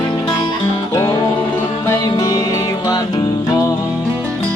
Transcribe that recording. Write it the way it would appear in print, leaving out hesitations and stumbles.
คงไม่มีวันพอ